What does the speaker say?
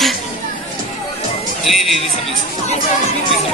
Ri, ri, ri, please.